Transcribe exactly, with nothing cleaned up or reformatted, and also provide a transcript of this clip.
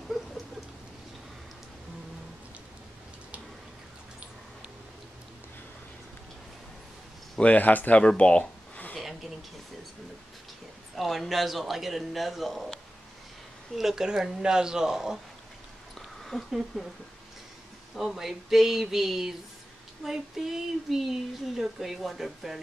Leia has to have her ball. Okay, I'm getting kisses from the kids. Oh, a nuzzle. I get a nuzzle. Look at her nuzzle. Oh, my babies. My babies. Look, I want a belly.